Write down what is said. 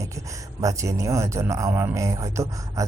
মেয়েকে বাঁচিয়ে নিও, এজন্য আমার মেয়ে হয়তো আজ।